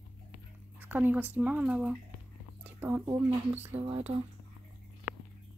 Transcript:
Ich weiß gar nicht, was die machen, aber die bauen oben noch ein bisschen weiter.